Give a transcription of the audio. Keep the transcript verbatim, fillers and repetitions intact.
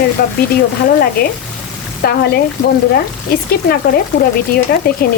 বা ভিডিও ভালো লাগে তাহলে বন্ধুরা স্কিপ না করে পুরো ভিডিওটা দেখে নিন।